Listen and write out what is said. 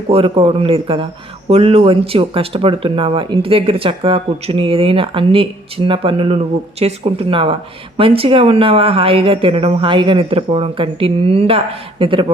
కోరుకోవడం లేదు కదా. ఒళ్ళు వంచి కష్టపడుతున్నావా? ఇంటి దగ్గర చక్కగా కూర్చుని ఏదైనా అన్ని చిన్న పనులు నువ్వు చేసుకుంటున్నావా? మంచిగా ఉన్నావా? హాయిగా తినడం, హాయిగా నిద్రపోవడం, కంటి నిండా నిద్రపోవడం.